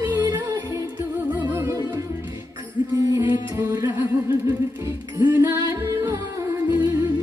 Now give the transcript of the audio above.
해도 그대 돌아올 그날만을.